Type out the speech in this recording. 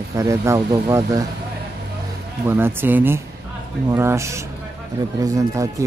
Care dau dovadă bănățenii, un oraș reprezentativ.